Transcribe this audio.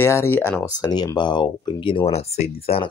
Tayari ana wasanii ambao pengine wanasaidizana.